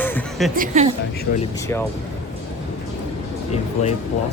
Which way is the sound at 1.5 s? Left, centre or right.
Centre.